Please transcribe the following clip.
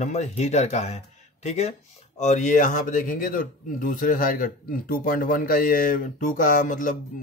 Number heater का है, ठीक है। और ये यहाँ पे देखेंगे तो दूसरे साइड का 2.1 का, ये 2 का मतलब।